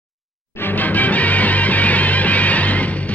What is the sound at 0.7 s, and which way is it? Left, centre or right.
Music, left.